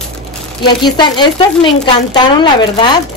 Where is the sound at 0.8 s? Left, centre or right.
Centre.